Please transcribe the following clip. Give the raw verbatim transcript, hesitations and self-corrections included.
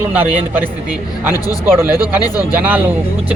ఉన్నారు, ఏంది పరిస్థితి అని చూసుకోవడం లేదు. కనీసం జనాలు కూర్చుని.